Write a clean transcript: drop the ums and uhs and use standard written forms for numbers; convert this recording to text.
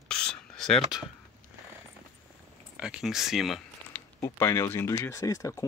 Certo? Aqui em cima o painelzinho do G6 está com